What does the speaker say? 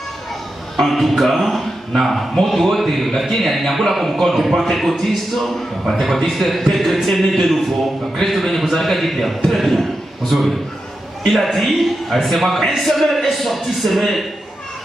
En tout cas, Na mtu wote lakini alinyangula kwa mkono. Des pentecôtistes, Pentecôtiste, des chrétiens nés de nouveau. Wakristo wenye kuzalika jipya. Très bien. Mzuri. Il a dit, Alisemaka un semeur est sorti semer.